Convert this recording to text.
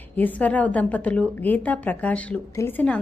ఈశ్వరరావు దంపతులు, గీతా ప్రకాష్లు తెలిసిన.